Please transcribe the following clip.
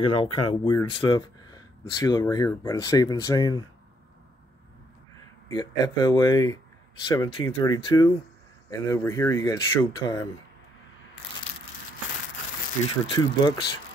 Got all kind of weird stuff. The seal right here by the Safe and Sane. You got FOA 1732, and over here you got Showtime. These were $2.